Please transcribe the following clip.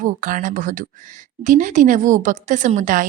ಕಾಣಬಹುದು. ದಿನ ದಿನವೂ ಭಕ್ತ ಸಮುದಾಯ.